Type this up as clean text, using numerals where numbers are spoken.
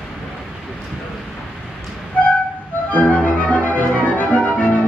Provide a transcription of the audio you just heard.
(no speech)